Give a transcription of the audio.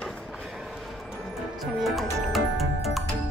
从也开始。